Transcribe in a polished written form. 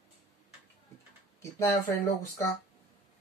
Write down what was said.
कितना है फ्रेंड लोग उसका?